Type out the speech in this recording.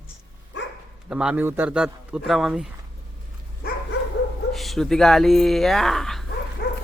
तर मामी उतरतात, उतरा मामी. श्रुतिका आली या.